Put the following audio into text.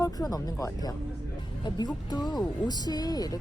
필요는 없는 것 같아요. 미국도 옷이.